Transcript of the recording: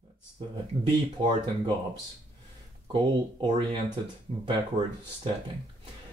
That's the B part in GOBS, goal-oriented backward stepping.